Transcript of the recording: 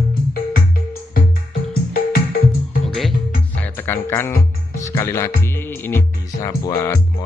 Oke, saya tekankan sekali lagi, ini bisa buat.